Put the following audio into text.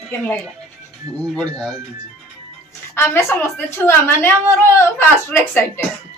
କେମିତି ଲାଗିଲା? ବଢିଆ ହେଇଛି। ଆମେ ସମସ୍ତେ ଛୁଆ ମାନେ ଆମର ଫାଷ୍ଟ ଏକ୍ସାଇଟେଡ।